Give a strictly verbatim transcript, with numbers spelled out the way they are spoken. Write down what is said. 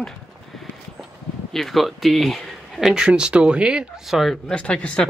You've got the entrance door here, so let's take a step.